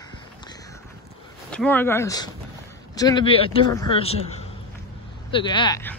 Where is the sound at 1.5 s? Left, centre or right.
Centre.